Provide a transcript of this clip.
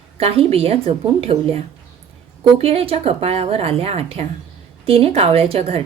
काही बिया जपून ठेवल्या. कोकिळेच्या कपाळावर आल्या आठ्या. तिने कावळ्याच्या.